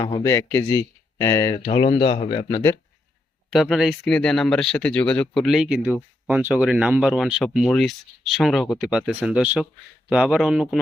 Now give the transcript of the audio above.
হবে, 1 কেজি ঢলন দেওয়া হবে আপনাদের। তো আপনারা স্ক্রিনে দেওয়া নাম্বারের সাথে যোগাযোগ করলেই কিন্তু পঞ্চগড়ের নাম্বার 1 সব মরিচ সংগ্রহ করতে পারতেছেন দর্শক। তো আবার অন্য কোনো।